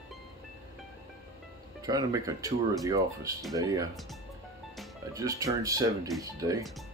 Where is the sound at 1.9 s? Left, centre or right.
Centre.